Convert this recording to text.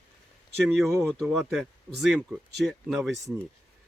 чим його готувати взимку чи навесні.